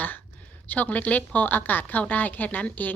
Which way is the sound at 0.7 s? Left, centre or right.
Left.